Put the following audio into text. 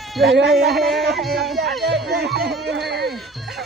เฮ้ยเฮ้ยเฮ้ย